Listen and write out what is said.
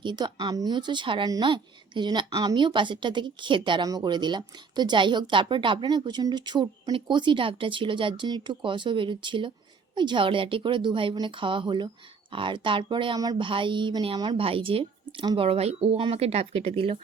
কিন্তু আমিও তো ছাড়ার নয়, সেই জন্য আমিও পাশেরটা থেকে খেতে আরম্ভ করে দিলাম। তো যাই হোক, তারপর ডাবটা না প্রচণ্ড ছোট, মানে কচি ডাবটা ছিল, যার জন্য একটু কষও বেরোচ্ছিলো। ওই ঝগড়াঝাটি করে দু ভাই বোনে খাওয়া হলো। আর তারপরে আমার ভাই, মানে আমার ভাই যে, আমার বড় ভাই, ও আমাকে ডাব কেটে দিল।